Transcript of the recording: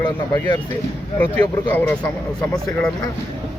ಬಗೆಹರಿಸಿ ಪ್ರತಿಯೊಬ್ಬರಿಗೂ ಅವರ ಸಮಸ್ಯೆಗಳನ್ನು.